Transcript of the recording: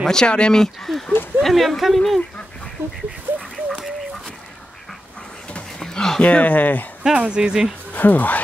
Watch out, Emmy. Emmy, I'm coming in. Yay. That was easy. Whew.